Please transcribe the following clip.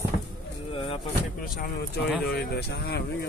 Запаска ключ hamma joyida, shahar.